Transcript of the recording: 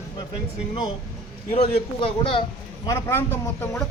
ఫెన్సింగ్ను ఈరోజు ఎక్కువగా కూడా మన ప్రాంతం మొత్తం కూడా.